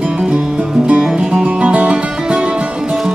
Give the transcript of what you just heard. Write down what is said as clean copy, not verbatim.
(no speech)